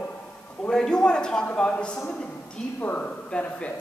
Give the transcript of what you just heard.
But what I do want to talk about is some of the deeper benefits.